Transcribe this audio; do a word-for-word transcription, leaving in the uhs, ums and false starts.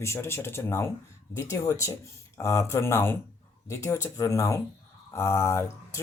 বিষয়টা সেটা হচ্ছে নাউন, দ্বিতীয় হচ্ছে প্রোনাউন, দ্বিতীয় হচ্ছে প্রোনাউন, আর।